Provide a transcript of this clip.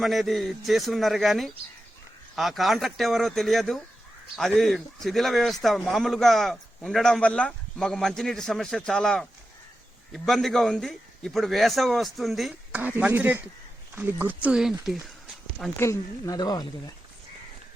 అనేది చేసి ఉన్నారు. కానీ ఆ కాంట్రాక్ట్ ఎవరో తెలియదు. అది శిథిల వ్యవస్థ మామూలుగా ఉండడం వల్ల మాకు మంచినీటి సమస్య చాలా ఇబ్బందిగా ఉంది. ఇప్పుడు వేసవి వస్తుంది, మంచినీటి ఇది గుర్తు ఏంటి? అంకెలు నడవాలి కదా.